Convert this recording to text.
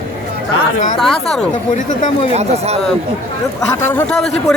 তা সারো। পরিতের দাম হবে। 1800 টাকা বেশি।